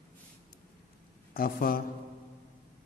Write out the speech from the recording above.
Afa.